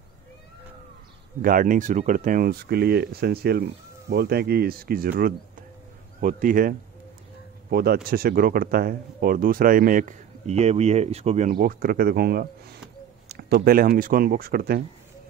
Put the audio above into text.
Gardening शुरू करते हैं उसके लिए एसेंशियल बोलते हैं कि इसकी ज़रूरत होती है, पौधा अच्छे से ग्रो करता है। और दूसरा ये मैं एक ये भी है, इसको भी अनबॉक्स करके दिखाऊंगा। तो पहले हम इसको अनबॉक्स करते हैं।